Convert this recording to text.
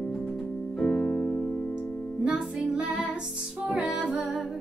Nothing lasts forever.